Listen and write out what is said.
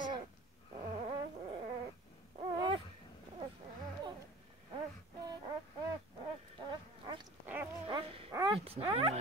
It's not.